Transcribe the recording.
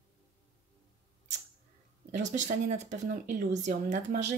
Rozmyślanie nad pewną iluzją, nad marzeniem.